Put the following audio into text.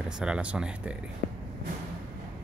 Ingresar a la zona estéril.